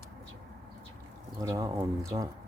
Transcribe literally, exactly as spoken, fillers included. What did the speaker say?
Voilà, on y va.